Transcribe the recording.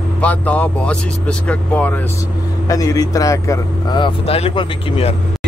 Wat daar basies beskikbaar is in hierdie trekker. Verduidelik maar 'n bietjie meer.